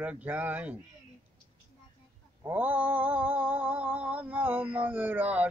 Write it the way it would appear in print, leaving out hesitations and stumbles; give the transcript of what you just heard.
رکيائين. او محمد.